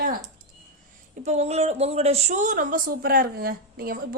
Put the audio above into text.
இப்போ உங்களோட ஷூ ரொம்ப சூப்பராக இருக்குங்க. நீங்கள் இப்போ.